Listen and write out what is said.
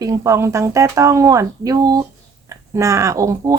ปิงปองตั้งแต่ต้องงวดอยู่ หน้าองค์ปู่